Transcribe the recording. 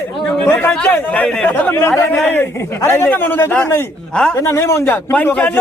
ठोकायचे. त्यांना म्हणू द्या, नाही. अरे, त्यांना म्हणू द्या तुम्ही नाही. त्यांना नाही म्हणून द्या. तुम्ही ठोकायचे.